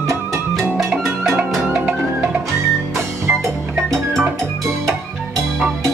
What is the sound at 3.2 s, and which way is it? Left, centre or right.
Music, right.